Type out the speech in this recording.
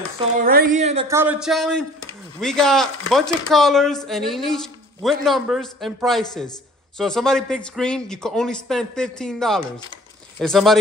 So right here in the color challenge, we got a bunch of colors and in each with numbers and prices. So if somebody picks green, you can only spend $15. If somebody